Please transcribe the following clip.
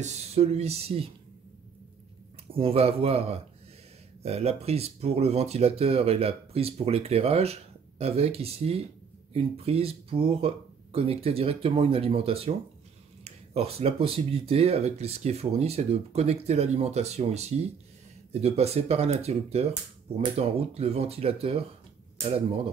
Celui-ci, où on va avoir la prise pour le ventilateur et la prise pour l'éclairage, avec ici une prise pour connecter directement une alimentation. Or, la possibilité, avec ce qui est fourni, c'est de connecter l'alimentation ici et de passer par un interrupteur pour mettre en route le ventilateur à la demande.